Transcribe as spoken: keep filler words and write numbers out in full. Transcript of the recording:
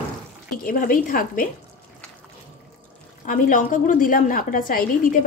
ঠিক এভাবেই থাকবে। আমি লঙ্কা গুঁড়ো দিলাম না, আপনারা চাইলেই দিতে।